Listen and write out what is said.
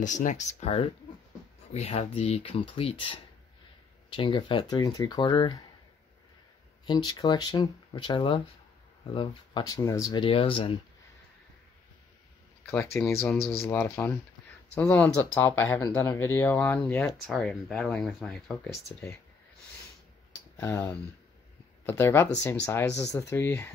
This next part, we have the complete Jango Fett 3 3/4 inch collection, which I love. I love watching those videos, and collecting these ones was a lot of fun. Some of the ones up top I haven't done a video on yet. Sorry, I'm battling with my focus today. But they're about the same size as the 3.